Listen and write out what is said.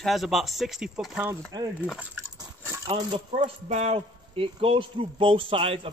Has about 60 foot-pounds of energy. On the first barrel, it goes through both sides of